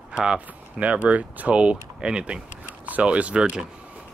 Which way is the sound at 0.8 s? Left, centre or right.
Right.